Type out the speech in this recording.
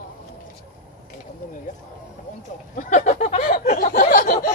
감동적이야? 엄청.